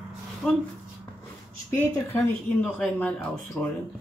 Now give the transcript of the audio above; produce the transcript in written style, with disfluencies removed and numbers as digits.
Und später kann ich ihn noch einmal ausrollen.